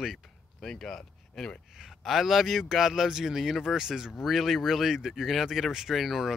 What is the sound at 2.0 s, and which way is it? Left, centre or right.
Speech, centre.